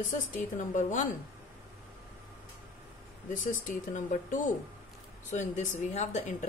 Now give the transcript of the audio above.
This is teeth number 1. This is teeth number 2. So in this we have the